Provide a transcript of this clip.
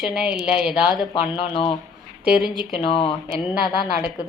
இல்லை, ஏதாவது பண்ணணும், தெரிஞ்சுக்கணும், என்ன தான் நடக்குது.